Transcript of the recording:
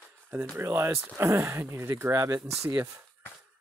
And then realized I needed to grab it and see if